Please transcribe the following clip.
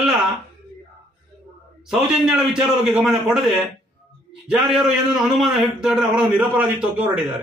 ಎಲ್ಲ ಸೌಜನ್ಯಳ ವಿಚಾರದ ಬಗ್ಗೆ ಗಮನ ಕೊಡದೆ ಯಾರ್ಯಾರು ಏನನ್ನು ಅನುಮಾನ ಹೇಳ್ತಾರೆ ಅವರನ್ನು ನಿರಪರಾಧಿತ್ವಕ್ಕೆ ಹೊರಡಿದ್ದಾರೆ.